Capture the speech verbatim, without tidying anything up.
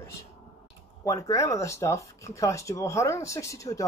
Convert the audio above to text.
One gram of the stuff can cost you one hundred sixty-two dollars.